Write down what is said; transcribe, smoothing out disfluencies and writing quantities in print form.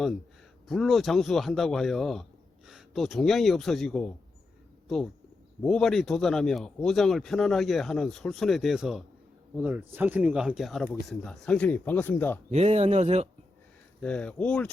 불로 장수한다고 하여 또 종양이 없어지고 또 모발이 돋아나며 오장을 편안하게 하는 솔순에 대해서 오늘 상추님과 함께 알아보겠습니다. 상추님 반갑습니다. 예, 안녕하세요. 예, 5월.